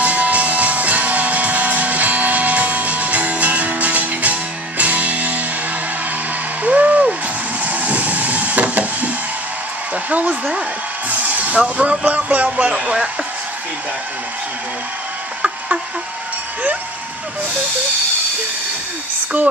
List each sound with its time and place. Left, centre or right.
0.0 s music: right
6.6 s a sound: right
10.0 s a woman's voice: right